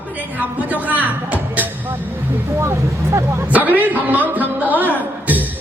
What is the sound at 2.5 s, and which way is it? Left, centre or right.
Speech, right.